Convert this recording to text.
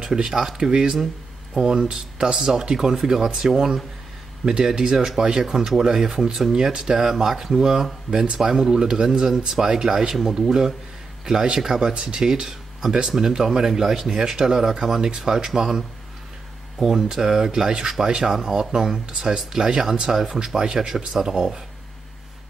Natürlich 8 gewesen und das ist auch die Konfiguration, mit der dieser Speichercontroller hier funktioniert. Der mag nur, wenn zwei Module drin sind, zwei gleiche Module, gleiche Kapazität. Am besten man nimmt auch immer den gleichen Hersteller, da kann man nichts falsch machen. Und gleiche Speicheranordnung, das heißt gleiche Anzahl von Speicherchips da drauf.